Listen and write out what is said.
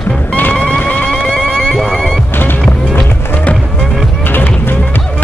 Wow.